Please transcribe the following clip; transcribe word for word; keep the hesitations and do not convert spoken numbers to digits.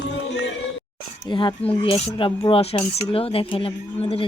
হাত মুখ দিয়ে এসে আব্বু রস আনছিল, দেখাইলাম আপনাদের।